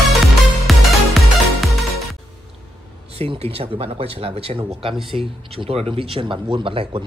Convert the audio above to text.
Xin kính chào quý bạn đã quay trở lại với channel của Kamishi. Chúng tôi là đơn vị chuyên bán buôn bán lẻ quần.